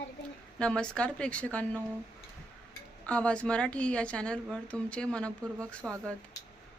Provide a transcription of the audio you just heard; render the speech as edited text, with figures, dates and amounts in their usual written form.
नमस्कार प्रेक्षकांनो, आवाज मराठी या चॅनलवर तुमचे मनपूर्वक स्वागत.